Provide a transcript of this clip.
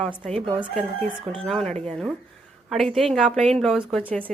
వస్తాయి, బ్లౌజ్కి ఎంత తీసుకుంటున్నావు అని అడిగాను. అడిగితే ఇంకా ప్లెయిన్ బ్లౌజ్కి వచ్చేసి.